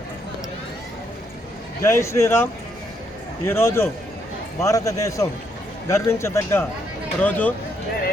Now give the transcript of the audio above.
జై శ్రీరామ్. ఈరోజు భారతదేశం గర్వించదగ్గ రోజు.